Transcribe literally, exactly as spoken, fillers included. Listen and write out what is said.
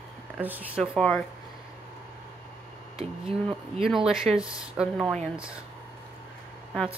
As so far, the Un- Unilicious Annoyance. That's